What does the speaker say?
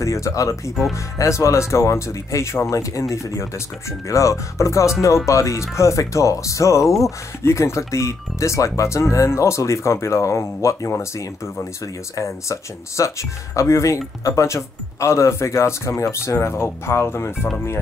Video to other people, as well as go onto the Patreon link in the video description below. But of course, nobody's perfect, so you can click the dislike button and also leave a comment below on what you want to see improve on these videos and such and such. I'll be reviewing a bunch of other Figuarts coming up soon. I have a whole pile of them in front of me.